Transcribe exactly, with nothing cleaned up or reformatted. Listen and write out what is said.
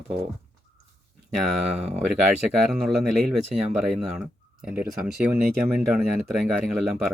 അപ്പോൾ ഒരു കാഴ്ചക്കാരനെന്നുള്ള നിലയിൽ വെച്ച് ഞാൻ പറയുന്നതാണ്. എന്റെ ഒരു സംശയം ഉന്നയിക്കാൻ വേണ്ടിയിട്ടാണ് ഞാൻ ഇത്രയും കാര്യങ്ങളെല്ലാം പറഞ്ഞത്.